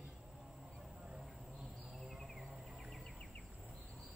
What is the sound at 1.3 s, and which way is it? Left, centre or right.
Insect, centre.